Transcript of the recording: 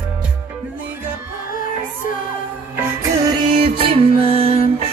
네가 벌써 그립지만.